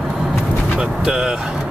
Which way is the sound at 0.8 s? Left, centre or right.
Centre.